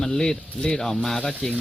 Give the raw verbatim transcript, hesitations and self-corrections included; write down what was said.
มันรีดรีดออกมาก็จริง